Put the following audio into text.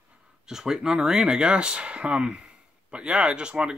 Just waiting on the rain, I guess. But yeah, I just wanted to